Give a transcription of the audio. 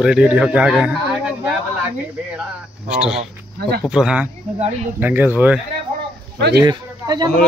Ready वेडी होके आ गए हैं। मिस्टर पप्पू प्रधान, डंगेश भोय, प्रदीप।